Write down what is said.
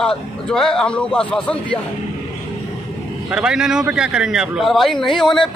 जो है हम लोगों को आश्वासन दिया है। कार्रवाई नहीं होने पे क्या करेंगे आप लोग? कार्रवाई नहीं होने।